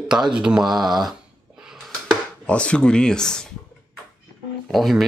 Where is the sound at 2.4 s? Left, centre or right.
Centre.